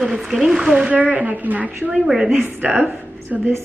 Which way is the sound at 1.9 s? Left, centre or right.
Centre.